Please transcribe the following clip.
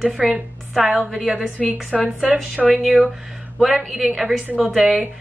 Different style video this week. So instead of showing you what I'm eating every single day,